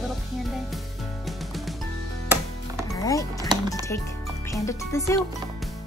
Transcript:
Little panda. All right, time to take the panda to the zoo.